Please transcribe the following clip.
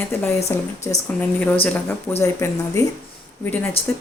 అయితే ఇలాగే సెలబ్రేట్ చేసుకున్నాను ఈరోజు. ఇలాగా పూజ అయిపోయింది నాది. వీడియో నచ్చితే.